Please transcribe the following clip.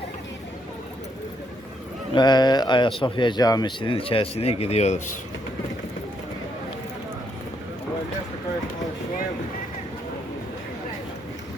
Ve Ayasofya Camisi'nin içerisine gidiyoruz.